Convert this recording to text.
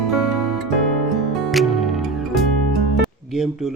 Game 2.